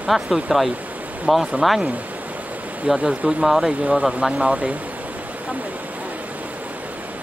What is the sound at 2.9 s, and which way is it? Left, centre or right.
Speech, right.